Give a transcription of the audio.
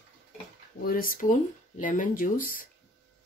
ஒரு spoon lemon juice.